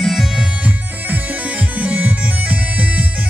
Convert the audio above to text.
(no speech)